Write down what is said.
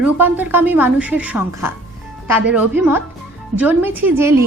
রূপান্তরকামী মানুষের সংখ্যা। তাদের অভিমত, জন্মেছি যে।